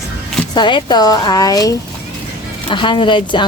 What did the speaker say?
So, ito ay 100 ang